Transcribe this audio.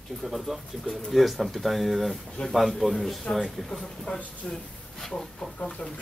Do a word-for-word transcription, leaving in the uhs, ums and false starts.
Dziękuję bardzo. Dziękuję. Jest tam pytanie jeden. Pan podniósł rękę. Tylko zapytać, czy pod, pod kątem